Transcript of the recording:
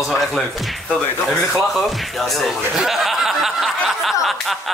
Was wel echt leuk. Veel beter, toch? Hebben jullie gelachen ook? Ja, zeker.